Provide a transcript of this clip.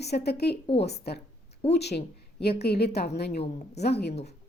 Такий Остер. Учень, який літав на ньому, загинув.